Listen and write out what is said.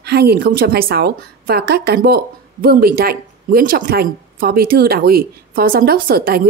2026 và các cán bộ Vương Bình Thạnh, Nguyễn Trọng Thành, Phó Bí thư Đảng ủy, Phó Giám đốc Sở Tài nguyên.